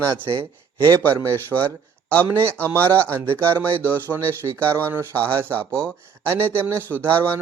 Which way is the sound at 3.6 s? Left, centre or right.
Right.